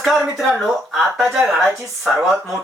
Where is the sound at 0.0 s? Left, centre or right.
Centre.